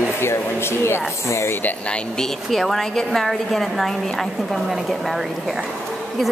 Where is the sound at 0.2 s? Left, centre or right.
Left.